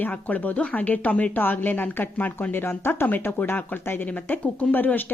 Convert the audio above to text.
ಹಾಕ್ಕೊಳ್ಬೋದು. ಹಾಗೆ ಟೊಮೆಟೊ ಆಗಲೇ ನಾನು ಕಟ್ ಮಾಡ್ಕೊಂಡಿರೋಂಥ ಟೊಮೆಟೊ ಕೂಡ ಹಾಕ್ಕೊಳ್ತಾ ಇದ್ದೀನಿ. ಮತ್ತು ಕುಕುಂಬರು ಅಷ್ಟೇ.